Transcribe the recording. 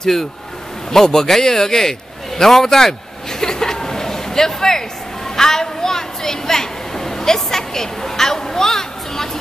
Two. Baru bergaya, okay. Now one more time. The first, I want to invent. The second, I want to motivate.